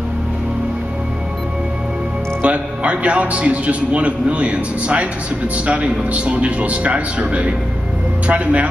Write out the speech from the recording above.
But our galaxy is just one of millions, and scientists have been studying with the Sloan Digital Sky Survey, trying to map